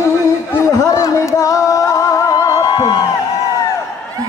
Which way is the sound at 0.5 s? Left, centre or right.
Left.